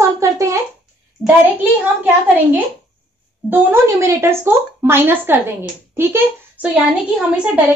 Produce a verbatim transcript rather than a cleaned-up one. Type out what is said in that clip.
Solve करते हैं। Directly हम क्या करेंगे, दोनों न्यूमरेटर्स को माइनस कर देंगे, ठीक है। सो यानी कि हम इसे डायरेक्ट।